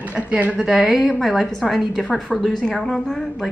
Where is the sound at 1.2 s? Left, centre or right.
Centre.